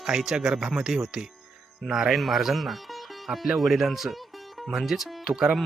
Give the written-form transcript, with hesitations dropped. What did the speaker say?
आईच्या गर्भामध्ये होते. नारायण महाराजांना आपल्या वडिलांचं म्हणजेच तुकाराम.